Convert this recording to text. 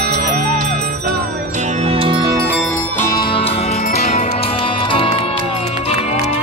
(no speech)